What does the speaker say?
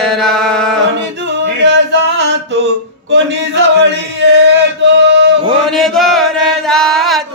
कोणी दूर जातो, कोणी जवळ येतो. कोणी दूर जातो.